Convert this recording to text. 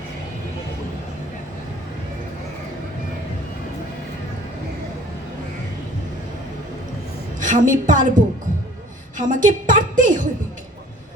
আমি পারবো, আমাকে পারতেই হবে।